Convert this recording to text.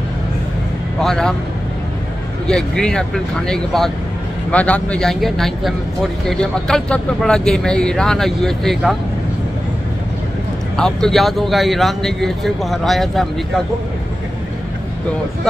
और हम ये ग्रीन एप्पल खाने के बाद मैदान में जाएंगे 974 स्टेडियम। कल सबसे बड़ा गेम है ईरान और यूएसए का। आपको याद होगा ईरान ने यूएसए को हराया था अमेरिका को। तो।